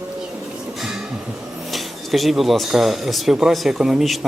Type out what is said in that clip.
Скажіть, будь ласка, співпраця економічна.